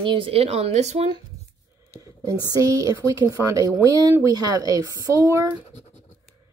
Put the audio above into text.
Use it on this one and see if we can find a win. We have a 4.